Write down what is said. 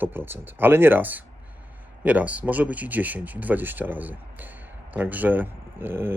100%. Ale nie raz. Nie raz. Może być i 10, i 20 razy. Także.